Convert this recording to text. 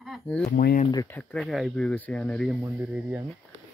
म यहाँनिर ठ्याक्कै आइपुगेको छु यहाँनिर यो मन्दिर एरियामा।